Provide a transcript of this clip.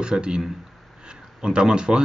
Verdienen. Und da man vorher